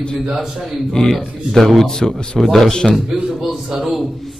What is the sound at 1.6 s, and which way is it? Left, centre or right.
Speech, centre.